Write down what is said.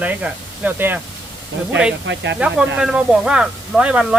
ใดก็แล้วแต่ หรือผู้ใด แล้วคนมันมาบอกว่า100 วัน